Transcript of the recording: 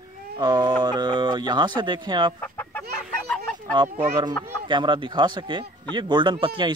और यहाँ से देखें आप, आपको अगर कैमरा दिखा सके, ये गोल्डन पत्तियाँ।